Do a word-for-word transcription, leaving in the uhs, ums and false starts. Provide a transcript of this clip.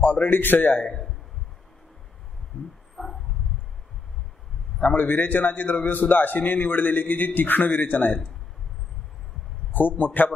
Already क्षय आहे. त्यामुळे विरेचनाची द्रव्य सुद्धा अशी नाही निवडलेली की जी तीक्ष्ण विरेचन आहेत, खूप मोठ्या.